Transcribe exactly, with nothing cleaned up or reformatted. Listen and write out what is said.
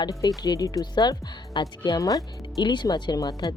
Perfect, ready to serve. আজকে আমার ইলিশ মাছের মাথা।